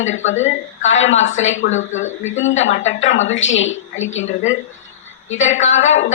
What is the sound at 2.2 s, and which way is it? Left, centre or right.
A woman's voice, left.